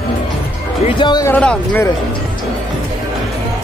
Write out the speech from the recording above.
पीछे होके करो डांस मेरे।